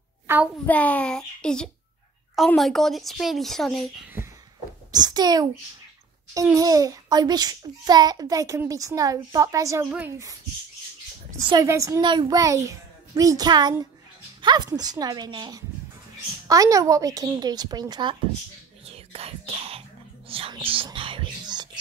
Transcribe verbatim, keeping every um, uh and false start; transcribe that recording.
Out there is, oh my god, it's really sunny. Still, in here, I wish there, there can be snow, but there's a roof. So there's no way we can have snow in here. I know what we can do, Springtrap. You go get some snowy.